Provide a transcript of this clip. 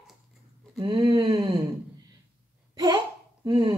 N. P, N.